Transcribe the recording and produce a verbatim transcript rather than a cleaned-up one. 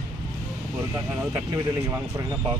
ஒரு க அதாவது கட்டின வீடு நீங்கள் வாங்க போகிறீங்கன்னா.